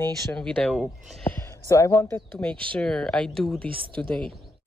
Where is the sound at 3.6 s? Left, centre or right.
Centre.